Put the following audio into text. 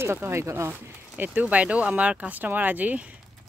টকা হৈ গ'ল। অঁ, এইটো বাইদেউ আমাৰ কাষ্টমাৰ আজি।